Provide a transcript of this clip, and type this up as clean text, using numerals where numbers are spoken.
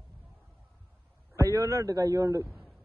കൈകൊണ്ടുണ്ട്, കൈകൊണ്ട്.